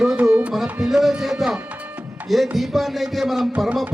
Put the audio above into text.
ఈరోజు మన పిల్లల చేత ఏ దీపాన్ని అయితే మనం పరమ